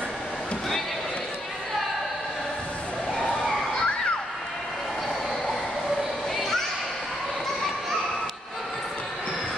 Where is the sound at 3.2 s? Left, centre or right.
Left.